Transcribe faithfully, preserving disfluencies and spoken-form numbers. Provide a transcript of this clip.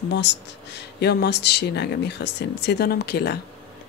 ماست یا ماست شیرین اگه می‌خواستین. سه دانم کیله.